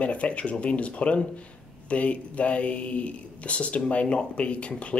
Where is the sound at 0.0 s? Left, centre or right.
Left.